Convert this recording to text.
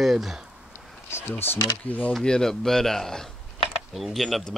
Still smoky as all get up, but I'm getting up the